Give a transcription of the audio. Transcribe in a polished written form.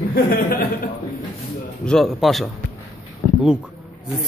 Паша, look. This.